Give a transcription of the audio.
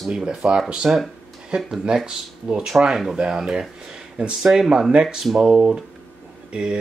Leave it at 5%. Hit the next little triangle down there and say my next mode is.